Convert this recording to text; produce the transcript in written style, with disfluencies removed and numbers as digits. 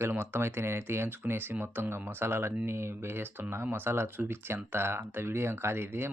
మొత్తం అయితే నేనైతే వేయించుకునేసి మొత్తంగా మసాలాలన్నీ వేసేస్తున్నా. మసాలా చూపించేంత అంత వీడియో ఏం కాదు ఇది.